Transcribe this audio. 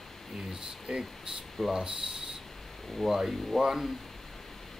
Is x plus y1.